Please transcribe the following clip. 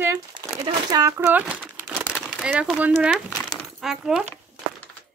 এটা হচ্ছে আখরোট। এই দেখো বন্ধুরা, আখরোট।